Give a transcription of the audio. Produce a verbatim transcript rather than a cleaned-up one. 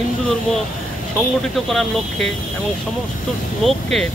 হিন্দু ধর্ম সংগঠিত করার লক্ষ্যে এবং সমস্ত লোককে।